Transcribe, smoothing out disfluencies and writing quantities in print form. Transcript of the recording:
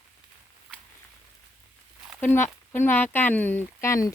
เพิ่นว่าการ